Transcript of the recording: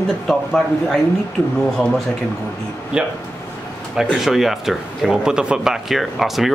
The top part, because I need to know how much I can go deep. Yeah, I can show you after. Okay, we'll put the foot back here. Awesome.